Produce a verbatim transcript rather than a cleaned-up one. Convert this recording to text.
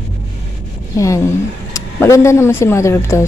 Yan. Maganda naman si Mother of Thousand.